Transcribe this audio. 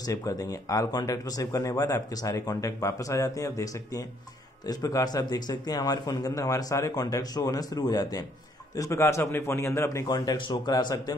Save कर देंगे। All contact पर सेव करने के बाद आपके सारे कॉन्टैक्ट वापस आ जाते हैं, आप देख सकते हैं। तो इस प्रकार से आप देख सकते हैं हमारे फ़ोन के अंदर हमारे सारे कॉन्टैक्ट शो होने शुरू हो जाते हैं। तो इस प्रकार से अपने फ़ोन के अंदर अपने कॉन्टैक्ट शो करा सकते हैं।